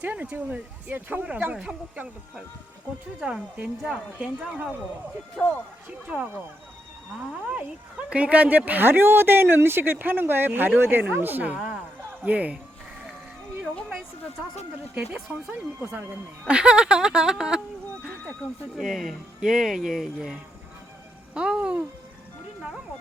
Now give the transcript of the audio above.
저는 지금 예, 청국장도 팔고. 고추장, 된장하고 식초. 식초하고. 아, 이 큰 그러니까 이제 발효된 음식을 파는 거예요. 발효된 음식. 예. 이 요것만 있어도 자손들은 대대손손이 먹고 살겠네. 아이고 진짜 금수저네. 예. 예, 예, 예. 어우. 우리 나가 못.